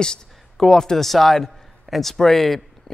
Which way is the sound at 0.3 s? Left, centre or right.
Centre.